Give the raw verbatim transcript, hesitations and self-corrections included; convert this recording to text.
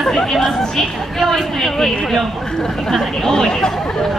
せてますし、用意されている量もかなり多いです。